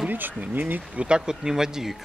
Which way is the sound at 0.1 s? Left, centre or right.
Right.